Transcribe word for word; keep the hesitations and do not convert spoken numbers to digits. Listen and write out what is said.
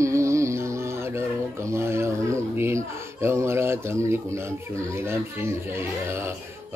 وما أدراك ما يوم الدين. يوم لا تملك نفس لنفس شيئا.